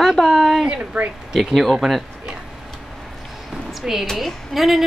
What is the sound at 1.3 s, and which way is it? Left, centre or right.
Speech, centre.